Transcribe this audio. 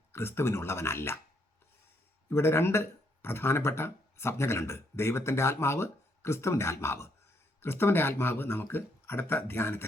ക്രിസ്തുവിനുള്ളവനല്ല. ഇവിടെ രണ്ട് പ്രധാനപ്പെട്ട സംജ്ഞകളുണ്ട്: ദൈവത്തിന്റെ ആത്മാവ്, ക്രിസ്തുവിന്റെ ആത്മാവ്. ക്രിസ്തുവിന്റെ ആത്മാവ് നമുക്ക് അടുത്ത ധ്യാനത്തിൽ.